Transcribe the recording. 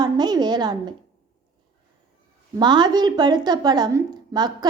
வேளாண்மை. மாவில் பழுத்த பழம் மக்கள்.